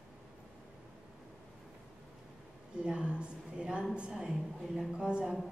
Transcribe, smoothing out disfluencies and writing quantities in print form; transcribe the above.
La speranza è quella cosa.